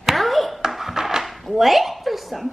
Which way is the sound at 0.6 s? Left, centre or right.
Centre.